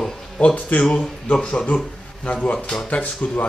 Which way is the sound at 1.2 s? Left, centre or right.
Left.